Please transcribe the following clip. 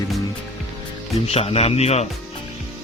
ริมสระน้ำนี่ก็